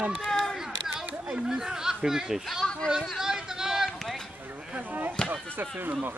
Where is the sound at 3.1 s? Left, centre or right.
Centre.